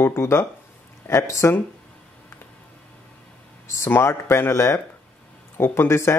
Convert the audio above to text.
Go to the Epson SmartPanel app, open this app.